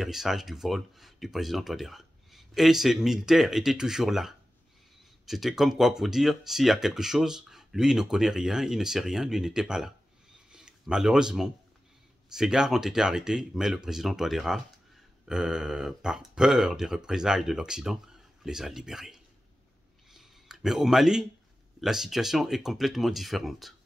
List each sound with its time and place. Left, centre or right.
0.0 s speech: centre
20.1 s a sound: centre
21.8 s speech: centre